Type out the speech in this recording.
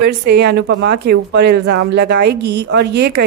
फिर से अनुपमा के ऊपर इल्ज़ाम लगाएगी और ये।